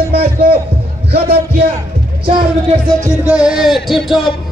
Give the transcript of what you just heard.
Match को खत्म किया, 4 विकेट से जीत गए हैं टिप टॉप।